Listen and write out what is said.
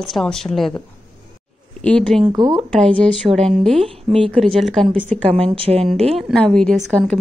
అవసరం లేదు. ఈ డ్రింకు ట్రై చేసి చూడండి. మీకు రిజల్ట్ కనిపిస్తే కమెంట్ చేయండి. నా వీడియోస్ కనుక.